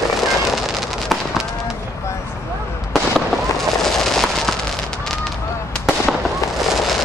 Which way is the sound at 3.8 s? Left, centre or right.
Centre.